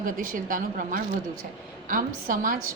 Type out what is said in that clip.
ગતિશીલતાનું પ્રમાણ વધુ છે. આમ સમાજ.